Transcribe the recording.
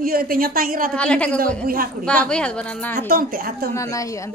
ᱤᱭᱟᱹ ᱮᱱᱛᱮ ᱧᱟᱛᱟᱧ ᱮᱨᱟ ᱛᱟᱹᱠᱤᱱ ᱟᱞᱮ ᱴᱷᱮᱱ ᱫᱚ ᱵᱚᱭᱦᱟ ᱠᱩᱲᱤ ᱵᱟᱝ? ᱵᱚᱭᱦᱟ ᱫᱚ ᱵᱟᱝ, ᱱᱟᱱᱟ ᱦᱩᱭᱩᱜᱼᱟ᱾ ᱦᱟᱛᱚᱢ ᱛᱮ, ᱦᱟᱛᱚᱢ ᱛᱮ᱾ ᱱᱟᱱᱟ ᱦᱩᱭᱩᱜᱼᱟ᱾